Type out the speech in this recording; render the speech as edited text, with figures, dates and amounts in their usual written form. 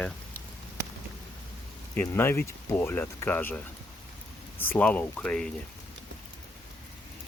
І навіть погляд каже: Слава Україні!